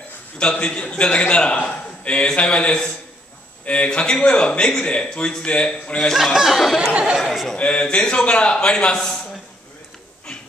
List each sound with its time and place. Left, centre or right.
0.6 s a man's voice: left
6.1 s speech: centre
6.9 s speech: centre
7.2 s speech: centre
7.5 s a man's voice: left
8.9 s a man's voice: centre